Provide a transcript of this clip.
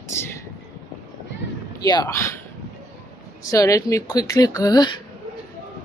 Yeah. So let me quickly go.